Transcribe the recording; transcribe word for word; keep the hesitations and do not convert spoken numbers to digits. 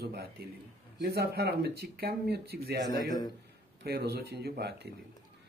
باطل۔ لذا فرق میں چک کم یوت چک زیادہ یوت پھر روزو چنجو باطل۔